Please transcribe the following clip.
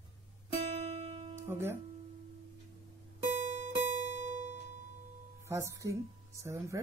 हो गया। First string 7 fret.